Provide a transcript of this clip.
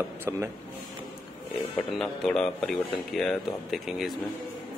सब में। ये बटन आप थोड़ा परिवर्तन किया है तो आप देखेंगे इसमें।